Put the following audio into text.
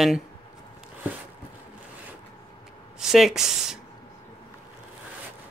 6.